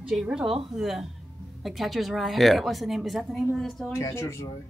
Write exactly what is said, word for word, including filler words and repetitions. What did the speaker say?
Jay Riddle, the like Catcher's Rye. I Yeah. forget what's the name. Is that the name of the distillery? Catcher's Rye.